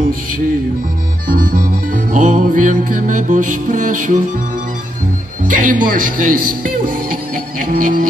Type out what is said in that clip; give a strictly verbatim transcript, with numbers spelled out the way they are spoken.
Šejo. O, vem, kaj me boš vprašal, kaj boš kaj spil?